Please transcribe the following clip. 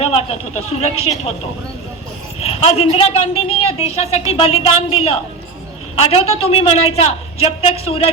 वाटत होतं, सुरक्षित होतो. आज इंदिरा गांधींनी या देशासाठी बलिदान दिलं. आठवतं, तुम्ही म्हणायचा, जब तक सूरज.